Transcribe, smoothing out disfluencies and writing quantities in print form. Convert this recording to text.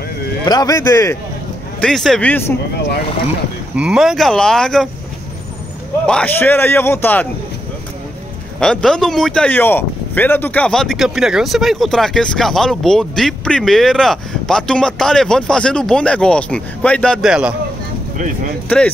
Pra vender. Tem serviço? Manga larga, manga larga. Baixeira aí à vontade. Andando muito aí, ó. Feira do Cavalo de Campina Grande. Você vai encontrar aqueles cavalos bons de primeira. Pra turma tá levando, fazendo um bom negócio. Qual a idade dela? 3 anos. 3.